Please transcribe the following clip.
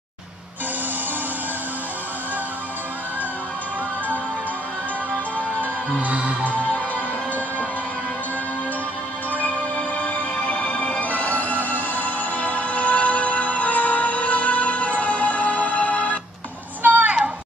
Smile!